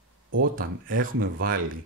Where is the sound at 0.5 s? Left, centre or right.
Right.